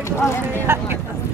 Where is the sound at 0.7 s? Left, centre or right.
Right.